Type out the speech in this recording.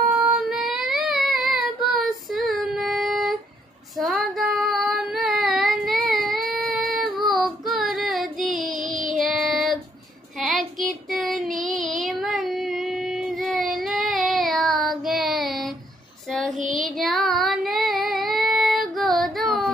मेरे बस में, सदा मैंने वो कर दी है। है कितनी मंजिलें आगे, सही जाने गदों।